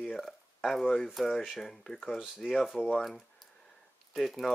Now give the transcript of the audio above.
Arrow version because the other one did not.